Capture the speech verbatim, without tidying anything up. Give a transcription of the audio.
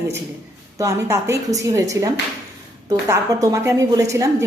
দিয়েছিলে, তো আমি তাতেই খুশি হয়েছিলাম। তো তারপর তোমাকে আমি বলেছিলাম যে।